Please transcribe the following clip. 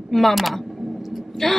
Mama.